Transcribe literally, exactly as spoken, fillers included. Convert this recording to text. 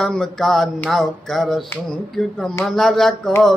का नौकर सूं, क्यों तो मन रखो।